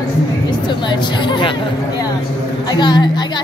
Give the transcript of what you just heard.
It's too much. Yeah. Yeah. I got.